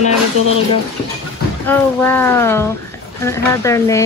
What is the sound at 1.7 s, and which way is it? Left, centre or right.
Speech, centre.